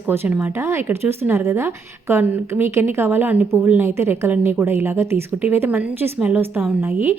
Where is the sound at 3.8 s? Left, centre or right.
Right.